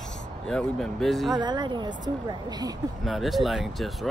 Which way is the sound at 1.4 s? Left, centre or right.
Centre.